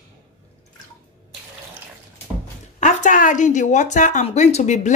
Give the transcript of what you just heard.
After adding the water, I'm going to be blending.